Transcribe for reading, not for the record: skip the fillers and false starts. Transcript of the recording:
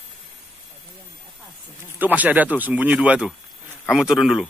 Itu masih ada tuh, sembunyi dua tuh. Kamu turun dulu.